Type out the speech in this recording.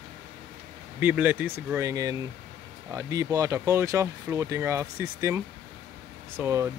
Bibb lettuce growing in a deep water culture floating raft system. So